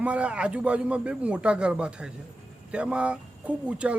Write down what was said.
અમારા આજુબાજુમાં બે મોટા ગરબા થાય છે, તેમાં ખૂબ ઊંચા.